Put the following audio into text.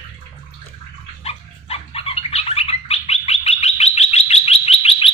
(no speech)